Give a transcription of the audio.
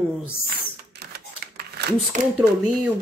Uns controlinhos.